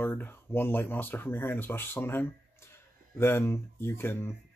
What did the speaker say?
One light monster from your hand and special summon him. Then you can